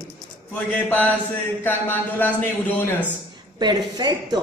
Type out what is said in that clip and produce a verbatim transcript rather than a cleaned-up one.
Porque parce, calmando las neuronas. Perfecto.